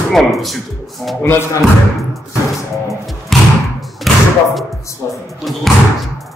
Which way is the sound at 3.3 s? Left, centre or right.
Centre.